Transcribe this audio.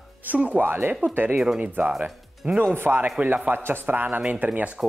sul quale poter ironizzare. Non fare quella faccia strana mentre mi ascolti.